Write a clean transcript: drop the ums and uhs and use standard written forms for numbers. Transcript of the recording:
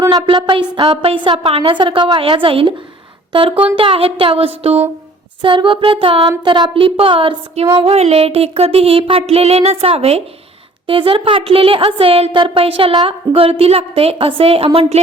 आपला पैसा पाण्यासारखा वाया जाईल. तर कोणत्या आहेत त्या वस्तू? सर्वप्रथम तर आपली पर्स किंवा वॉलेट हे कधीही फाटलेले नसावे. ते जर फाटलेले असेल तर पैशाला गळती लागते असे म्हटले.